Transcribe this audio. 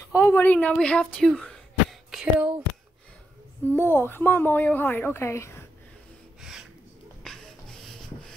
Alrighty, now we have to kill more. Come on, Mario, hide. Okay.